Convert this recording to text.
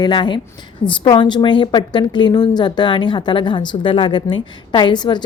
आहे. स्पॉन्जमुळे हे पटकन क्लीन होऊन जातं आणि हाताला घाणसुद्धा लागत नाही. टाईल्सवरचे.